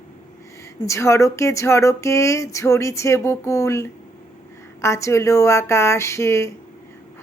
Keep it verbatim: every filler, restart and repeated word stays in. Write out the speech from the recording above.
ঝরকে ঝরকে ঝরিছে বকুল, আঁচল আকাশে।